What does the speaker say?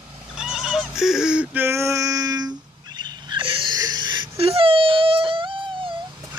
No.